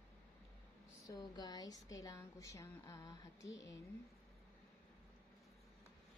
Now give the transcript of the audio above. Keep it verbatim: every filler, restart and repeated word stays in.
So guys, kailangan ko siyang uh, hatiin.